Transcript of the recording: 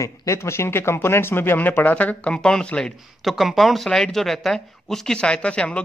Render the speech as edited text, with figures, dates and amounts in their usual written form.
Lathe machine के components में भी हमने पढ़ा था कंपाउंड स्लाइड। तो कंपाउंड स्लाइड जो रहता है उसकी सहायता से हम लोग।